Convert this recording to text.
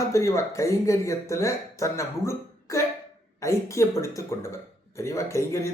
பெரியவா கைங்கரியத்தில் தன்னை முழுக்க ஐக்கியப்படுத்தி கொண்டவர். பெரியவா கைங்கரியம்.